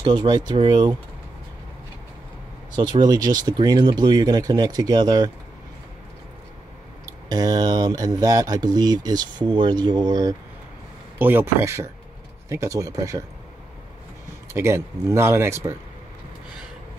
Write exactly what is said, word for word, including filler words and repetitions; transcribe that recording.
Goes right through. So it's really just the green and the blue you're gonna connect together. Um, and that, I believe, is for your oil pressure. I think that's oil pressure. Again, not an expert.